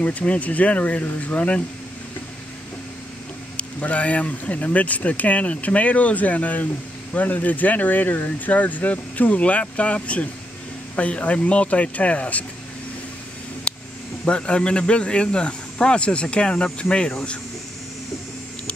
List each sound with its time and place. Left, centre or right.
0.0 s speech: left
3.5 s speech: left
13.7 s a sound: centre
14.2 s speech: left